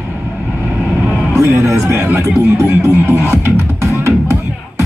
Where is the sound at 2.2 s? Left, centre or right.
Right.